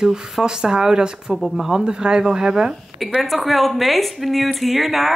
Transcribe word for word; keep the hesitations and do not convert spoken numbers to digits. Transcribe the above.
Hoef vast te houden als ik bijvoorbeeld mijn handen vrij wil hebben. Ik ben toch wel het meest benieuwd hiernaar.